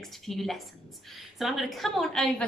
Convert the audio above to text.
Few lessons. So I'm going to come on over.